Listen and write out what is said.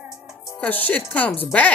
Because shit comes back.